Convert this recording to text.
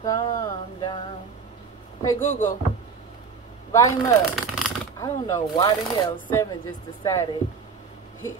Calm down. Hey Google, volume up. I don't know why the hell Seven just decided.